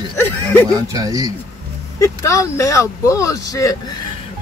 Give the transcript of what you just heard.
I'm trying to eat. Thumbnail bullshit.